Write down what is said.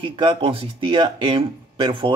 Consistía en perforar.